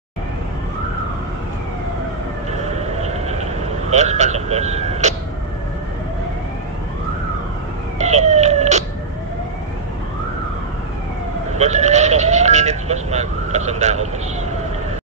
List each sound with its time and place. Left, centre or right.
3.0 s vehicle: right
8.0 s a sound: right
11.5 s speech: right